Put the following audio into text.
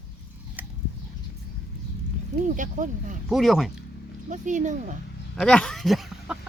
นี่จะคนค่ะ ผู้เดียวไง บ่41บ่ อาจารย์